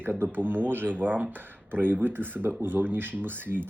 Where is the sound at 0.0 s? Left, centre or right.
Right.